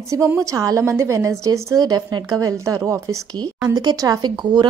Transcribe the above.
Maximum చాలా మంది Wednesdays definite గా వెళ్తారు ఆఫీస్ కి, అందుకే ట్రాఫిక్ ఘోరంగా.